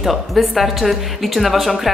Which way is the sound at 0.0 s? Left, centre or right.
Centre.